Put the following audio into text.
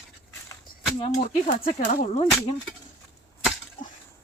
ഞാൻ മുറുക്കി കളിച്ച കിള കൊള്ളുകയും ചെയ്യും.